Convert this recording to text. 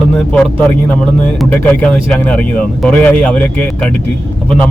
ഒന്ന് പുറത്തിറങ്ങി നമ്മളൊന്ന് ഫുഡൊക്കെ കഴിക്കാന്ന് വെച്ചിട്ട് അങ്ങനെ ഇറങ്ങിയതാണ്. കുറേ ആയി അവരൊക്കെ കണ്ടിട്ട്. അപ്പൊ.